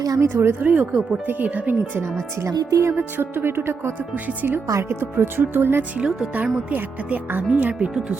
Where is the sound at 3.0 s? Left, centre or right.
Right.